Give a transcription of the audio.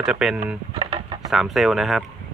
จะเป็น 3 เซลล์นะครับ